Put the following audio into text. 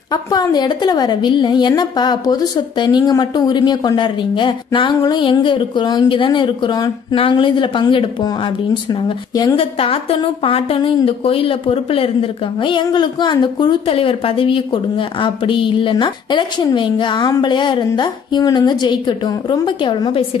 அப்ப அந்த இடத்துல வர வில்லன், என்னப்பா பொது சொத்தை நீங்க மட்டும் உரிமையா கொண்டாடுறீங்க, நாங்களும் எங்க இருக்கிறோம், இங்கதானே இருக்கிறோம், நாங்களும் இதுல பங்கெடுப்போம் அப்படின்னு சொன்னாங்க. எங்க தாத்தனும் பாட்டனும் இந்த கோயில்ல பொறுப்புல இருந்திருக்காங்க, எங்களுக்கும் அந்த குழு தலைவர் பதவியை கொடுங்க, அப்படி இல்லைன்னா எலெக்ஷன் வைங்க, ஆம்பளையா இருந்தா இவனுங்க ஜெயிக்கட்டும், ரொம்ப கேவலமா பேசி.